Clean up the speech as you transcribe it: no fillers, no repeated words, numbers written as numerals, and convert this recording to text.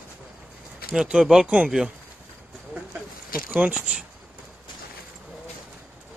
Ja, to je balkon bio. Balkončić.